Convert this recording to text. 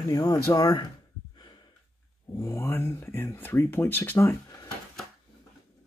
And the odds are 1 in 3.69.